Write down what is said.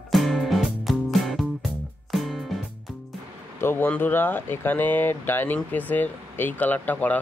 তো বন্ধুরা, এখানে ডাইনিং স্পেসের এই কালারটা করা।